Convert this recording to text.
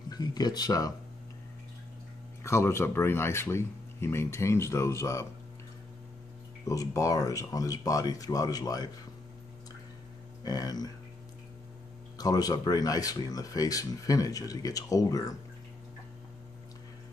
He gets colors up very nicely. He maintains those bars on his body throughout his life, and colors up very nicely in the face and finnage as he gets older.